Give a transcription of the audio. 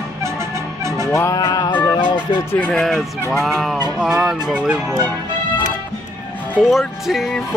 Wow, got all 15 heads. Wow, unbelievable. 14.